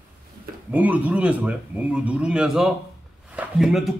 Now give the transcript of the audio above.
몸으로 누르면서 봐요. 몸으로 누르면서 밀면 또.